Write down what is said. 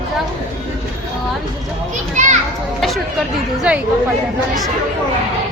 જાઓ તો આવી જજો. શૂટ કરી દીધું છે એ કપલને.